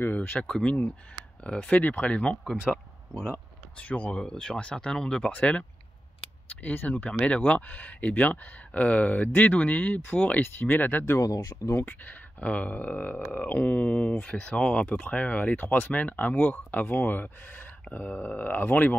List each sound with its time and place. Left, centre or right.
0.1 s speech: left
0.4 s speech: centre
1.8 s speech: left
4.2 s speech: centre
5.3 s speech: left
11.1 s speech: left
11.8 s speech: left